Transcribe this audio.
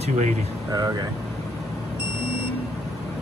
280. Oh, okay.